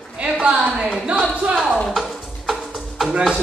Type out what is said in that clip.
Ebane, not 12. Congratulations.